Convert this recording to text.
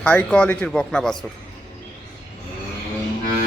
High কোয়ালিটির বকনা বাছুর।